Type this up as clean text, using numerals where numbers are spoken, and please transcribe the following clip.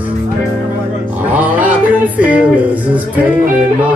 All I can feel is this pain in my